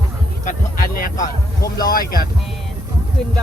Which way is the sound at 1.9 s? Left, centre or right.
Left.